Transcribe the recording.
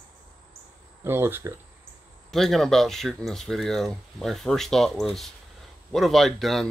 And it looks good. Thinking about shooting this video, my first thought was, what have I done